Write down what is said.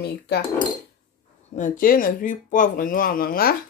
Mika natie, nazwi poivre noir na nga.